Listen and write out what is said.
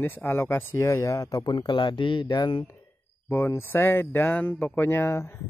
Jenis alokasia ya, ataupun keladi dan bonsai, dan pokoknya